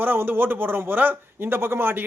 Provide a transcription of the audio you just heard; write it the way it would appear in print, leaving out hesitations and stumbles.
வந்து ஓட்டு போடுறோம் போகிறேன் இந்த பக்கமாக ஆட்டி.